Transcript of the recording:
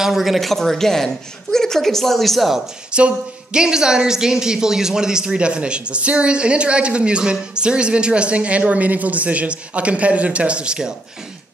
We're going to cover again. We're going to crook it slightly so. So game designers, game people use one of these three definitions. A series, an interactive amusement, series of interesting and or meaningful decisions, a competitive test of skill.